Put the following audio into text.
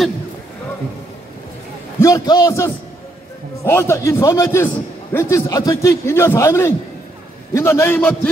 Your curses, all the infirmities which is affecting in your family, in the name of